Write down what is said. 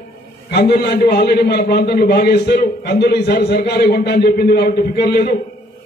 కందులు లాంటివి ఆల్రెడీ మన ప్రాంతంలో బాగా వేస్తారు. కందులు ఈసారి సర్కారే కొంటా అని చెప్పింది కాబట్టి ఫికర్ లేదు.